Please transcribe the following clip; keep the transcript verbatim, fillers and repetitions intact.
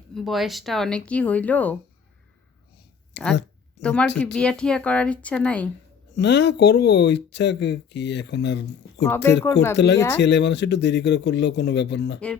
বয়সটা অনেকই হইল। আর তোমার কি বিয়া ঠিয়া করার ইচ্ছা নাই? না, করবো, ইচ্ছা কি- কি এখন আর করতে করতে লাগে, করবা বিয়া? ছেলে মানুষ একটু দেরি করে করলেও কোনো ব্যাপার না। এর।